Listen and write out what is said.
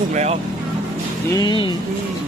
ถูกแล้ว อืม